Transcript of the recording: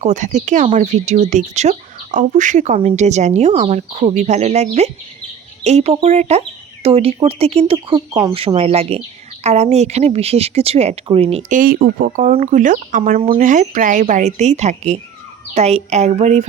কোথা থেকে আমার ভিডিও দেখছো অবশ্যই কমেন্টে জানিও, আমার খুবই ভালো লাগবে। এই পকোড়াটা তৈরি করতে কিন্তু খুব কম সময় লাগে, আর আমি এখানে বিশেষ কিছু অ্যাড করিনি। এই উপকরণগুলো আমার মনে হয় প্রায় বাড়িতেই থাকে, তাই একবার।